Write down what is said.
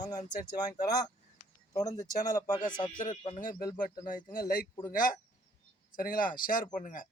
வாங்க, அனுசரித்து வாங்கி தரோம். தொடர்ந்து சேனலை பார்க்க சப்ஸ்கிரைப் பண்ணுங்கள், பெல் பட்டன் அழுத்துங்க, லைக் கொடுங்க, சரிங்களா? ஷேர் பண்ணுங்கள்.